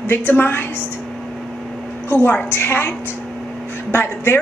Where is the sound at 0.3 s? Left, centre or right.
Left.